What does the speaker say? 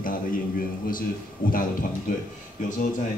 打的演员或者是武打的团队，有时候在。